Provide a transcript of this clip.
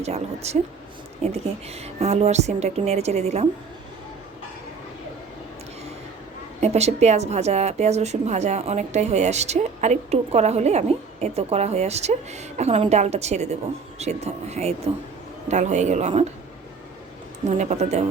জাল হচ্ছে। এদিকে আলু আর সিমটা একটু নেড়ে চেড়ে দিলাম। এপাশে পেঁয়াজ ভাজা, পেঁয়াজ রসুন ভাজা অনেকটাই হয়ে আসছে। আর একটু করা হলে আমি এই তো করা হয়ে আসছে। এখন আমি ডালটা ছেড়ে দেবো সিদ্ধ। হ্যাঁ, এই তো ডাল হয়ে গেল আমার। ধনে পাতা দেওয়া।